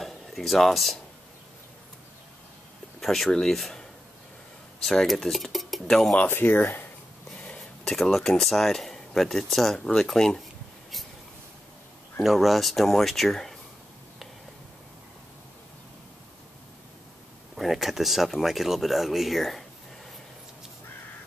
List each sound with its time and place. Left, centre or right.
0.0 s a sound: centre
3.0 s speech: centre
4.8 s speech: centre
6.4 s speech: left
7.3 s speech: centre
12.2 s speech: centre
17.6 s speech: centre